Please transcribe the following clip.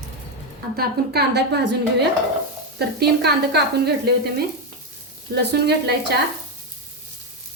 आता आपण कांदा भाजून घेऊया. तर 3 कांदा कापून घेतले होते मी. लसूण घेतलाय 4.